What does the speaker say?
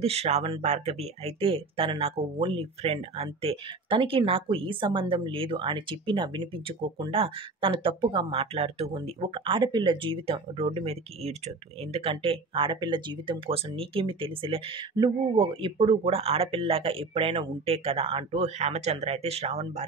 శ్రావణ్ భార్గవి అయితే తను నాకు ఓన్లీ ఫ్రెండ్ అంతే, తనకి నాకు ఈ సంబంధం లేదు అని చెప్పినా వినిపించుకోకుండా తను తప్పుగా మాట్లాడుతూ ఉంది. ఒక ఆడపిల్ల జీవితం రోడ్డు మీదకి ఈడ్చొద్దు, ఎందుకంటే ఆడపిల్ల జీవితం కోసం నీకేమి తెలుసులే, నువ్వు ఎప్పుడు కూడా ఆడపిల్లగా ఎప్పుడైనా ఉంటే కదా అంటూ హేమచంద్ర అయితే శ్రావణ్ భార్గవి.